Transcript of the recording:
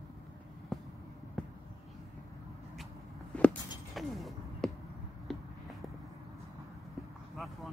Last one.